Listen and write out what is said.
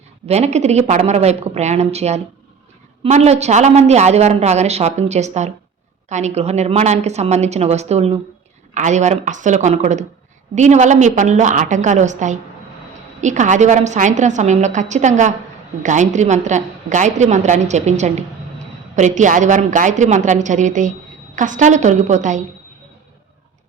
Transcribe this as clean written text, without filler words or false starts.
వెనక్కి తిరిగి పడమర వైపుకు ప్రయాణం చేయాలి. మనలో చాలామంది ఆదివారం రాగానే షాపింగ్ చేస్తారు. కానీ గృహ నిర్మాణానికి సంబంధించిన వస్తువులను ఆదివారం అస్సలు కొనకూడదు. దీనివల్ల మీ పనుల్లో ఆటంకాలు వస్తాయి. ఇక ఆదివారం సాయంత్రం సమయంలో ఖచ్చితంగా గాయత్రి మంత్రాన్ని జపించండి. ప్రతి ఆదివారం గాయత్రి మంత్రాన్ని చదివితే కష్టాలు తొలగిపోతాయి.